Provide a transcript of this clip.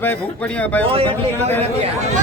ભાઈ ભૂખ પડી ભાઈ.